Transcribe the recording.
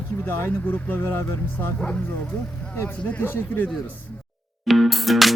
Ekibi de aynı grupla beraber misafirimiz oldu. Hepsine teşekkür ediyoruz.